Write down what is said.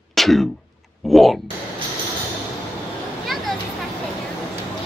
2, 1. O dia 12 está chegando.